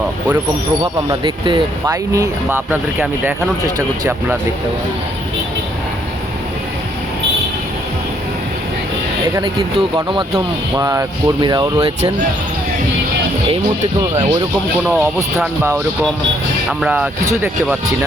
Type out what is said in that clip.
ওরকম প্রভাব আমরা দেখতে পাইনি বা আপনাদেরকে আমি দেখানোর চেষ্টা করছি, আপনারা দেখতে পান। এখানে কিন্তু গণমাধ্যম কর্মীরাও রয়েছেন। এই মুহূর্তে ওইরকম কোনো অবস্থান বা ওরকম আমরা কিছুই দেখতে পাচ্ছি না।